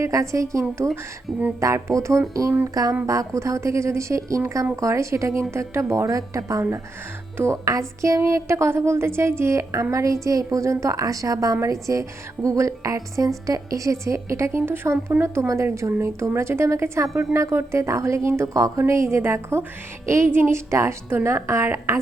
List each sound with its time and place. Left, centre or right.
0.0 s a woman's voice: right
1.3 s speech: centre
1.6 s a woman's voice: right
2.8 s a woman's voice: right